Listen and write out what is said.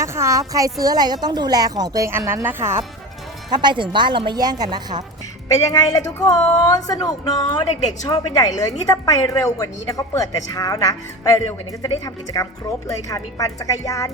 นะครับ ใครซื้ออะไรก็ต้องดูแลของตัวเองอันนั้นนะครับ ถ้าไปถึงบ้านเราไม่แย่งกันนะครับ เป็นยังไงล่ะทุกคนสนุกเนาะเด็กๆ ชอบเป็นใหญ่เลย นี่ถ้าไปเร็วกว่านี้นะเขาเปิดแต่เช้านะ ไปเร็วกว่านี้ก็จะได้ทำกิจกรรมครบเลยค่ะ มีปั่นจักรยาน